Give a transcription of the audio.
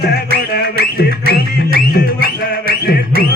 கூட வச்சு கோவிலுக்கு வந்த.